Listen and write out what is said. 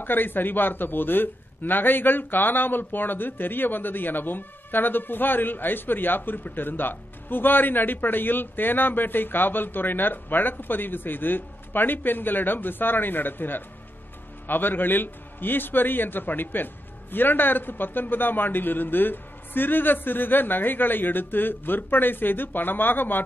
லாக்கரை சரிபார்த்த போது நகைகள் காணாமல் போனது தெரிய வந்தது எனவும் தனது புகாரில் ஐஸ்வர்யா குறிப்பிட்டிருந்தார். புகாரின் அடிப்படையில் தேனாம்பேட்டை காவல்துறையினர் வழக்கு பதிவு செய்து பணிப்பெண்களிடம் விசாரணை நடத்தினர். அவர்களில் ஈஸ்வரி என்ற பணிப்பெண் 2019ஆம் ஆண்டிலிருந்து சிறுக சிறுக நகைகளை எடுத்து விற்பனை செய்து பணமாக